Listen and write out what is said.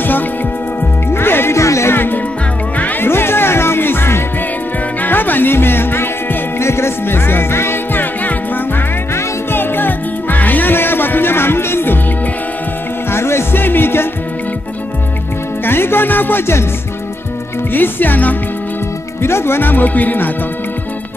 Ọzọ m ga-ebido ụlọ elu m, rụchaa ya n'ọnwa 6, kwaba n'ime ya n'ekeresimesi ọzọ. Anyị anaghị agbakwunye ma m dị ndụ, arụ esie m ike. Ka anyị gụọ n'akwụkwọ James isi 4, bido gụọ na amaokwu 13.